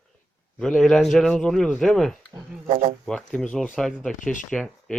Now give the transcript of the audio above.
Böyle eğlenceleriniz oluyordu değil mi? Oluyordu hocam. Vaktimiz olsaydı da keşke.